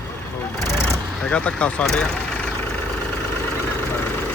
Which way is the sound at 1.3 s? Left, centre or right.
Centre.